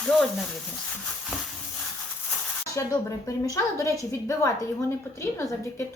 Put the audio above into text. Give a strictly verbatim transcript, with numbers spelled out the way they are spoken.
До однорідності. Я добре перемішала, до речі, відбивати його не потрібно, завдяки